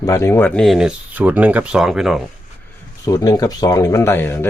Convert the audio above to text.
บาดนี้งวดนี้นี่สูตร1กับ2พี่น้อง สูตร1กับ2นี่มันได้นะ